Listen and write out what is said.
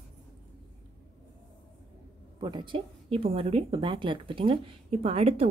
போட்டாச்சு. இப்போ மறுபடியும் இப்போ பேக்கில் இருக்குது பார்த்தீங்களா. இப்போ அடுத்த